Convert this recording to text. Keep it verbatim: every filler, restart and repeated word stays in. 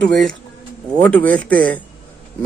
Vote వేస్తే.